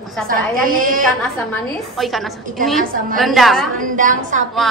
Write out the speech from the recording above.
Sate ayam, ikan asam manis. Oh, ikan asam. Ini Ikan asam manis, rendang. Rendang sapi.